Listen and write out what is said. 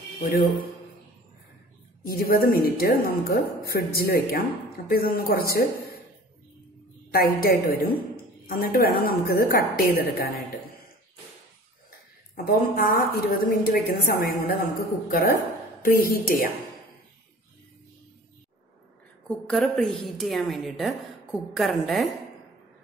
ഒരു 20 മിനിറ്റ് നമുക്ക് ഫ്രിഡ്ജിൽ വെക്കാം. അപ്പോൾ ഇതൊന്ന് കുറച്ച് ടൈറ്റായിട്ട് വരും. എന്നിട്ട് വേണം നമുക്കിത് കട്ട് ചെയ്തെടുക്കാനായിട്ട്. അപ്പം ആ 20 മിനിറ്റ് വെക്കുന്ന സമയം കൊണ്ട് നമുക്ക് കുക്കർ പ്രീഹീറ്റ് ചെയ്യാം. കുക്കർ പ്രീഹീറ്റ് ചെയ്യാൻ വേണ്ടിയിട്ട് കുക്കറിന്റെ